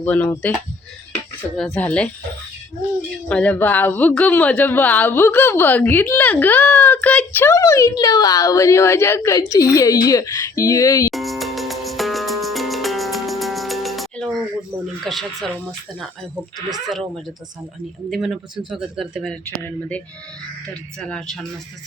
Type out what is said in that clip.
बनवते. सगळं झालंय. माझ्या बाबू ग, माझ्या बाबू ग, बघितलं ग, कच्छ बघितलं बाबूने माझ्या कच्छ. ये ये ये. Hello, good morning. कशात सर्व मस्त ना? I hope तुम्ही सर्व मजेत असाल आणि अगदी मनापासून स्वागत करते माझ्या चॅनलमध्ये. तर चला, छान मस्त.